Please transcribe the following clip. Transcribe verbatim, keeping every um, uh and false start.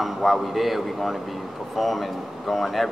While we there, we're gonna be performing, going everywhere.